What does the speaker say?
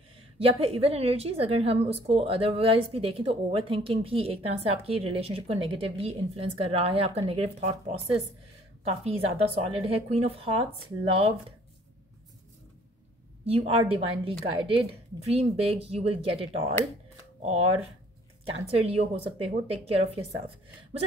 या फिर evil energies, अगर हम उसको अदरवाइज भी देखें तो ओवर थिंकिंग भी एक तरह से आपकी रिलेशनशिप को नेगेटिवली इन्फ्लुएंस कर रहा है। आपका negative thought process काफ़ी ज़्यादा सॉलिड है। Queen of Hearts, loved, you are divinely guided, dream big, you will get it all। और कैंसर, लियो हो सकते हो, take care of yourself। मुझे।